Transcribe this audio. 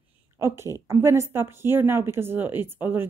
Okay, I'm gonna stop here now because it's already.